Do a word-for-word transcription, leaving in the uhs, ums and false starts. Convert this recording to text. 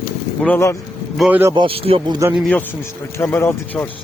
Buralar böyle başlıyor. Buradan iniyorsun işte. Kemeraltı Çarşı.